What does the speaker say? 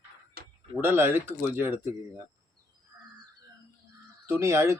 உடல் அழுக்கு கொஞ்சம் எடுத்துக்கோங்க. துணி அழுக்கு.